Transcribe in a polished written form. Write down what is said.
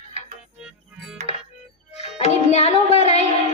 आणि ज्ञानोबाराय.